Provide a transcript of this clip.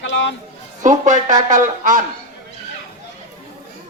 Super tackle on.